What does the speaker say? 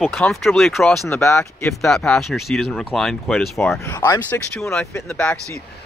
Comfortably across in the back if that passenger seat isn't reclined quite as far. I'm 6'2" and I fit in the back seat.